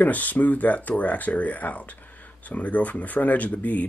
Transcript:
Going to smooth that thorax area out. So I'm going to go from the front edge of the bead.